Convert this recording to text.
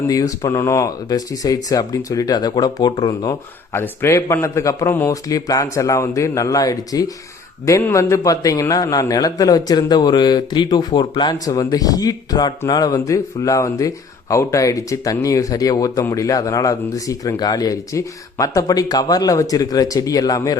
வந்து யூஸ் பண்ணணும் பெஸ்டிசைட்ஸ் அப்படின்னு சொல்லிட்டு அதை கூட போட்டிருந்தோம். அது ஸ்ப்ரே பண்ணதுக்கப்புறம் மோஸ்ட்லி பிளான்ட்ஸ் எல்லாம் வந்து நல்லா ஆயிடுச்சு. தென் வந்து பார்த்தீங்கன்னா நான் நிலத்துல வச்சிருந்த ஒரு 3 to 4 plants வந்து ஹீட் ராட்னால வந்து ஃபுல்லாக வந்து அவுட் ஆயிடுச்சு. தண்ணி சரியாக ஊற்ற முடியல, அதனால் அது வந்து சீக்கிரம் காலி ஆயிடுச்சு. மற்றபடி கவரில் வச்சிருக்கிற செடி எல்லாமே.